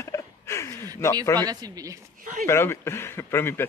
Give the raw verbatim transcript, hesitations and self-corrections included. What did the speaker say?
No, però mi, pagaci il biglietto. Però, mi- però mi piace.